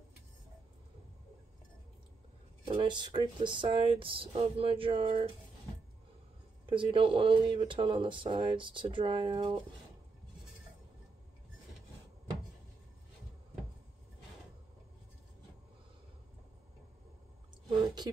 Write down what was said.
And I scrape the sides of my jar because you don't want to leave a ton on the sides to dry out. I'm going to keep